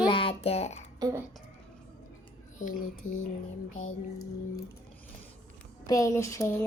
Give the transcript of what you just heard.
Nerede? Evet. Öyle değilim ben. Böyle şeyler.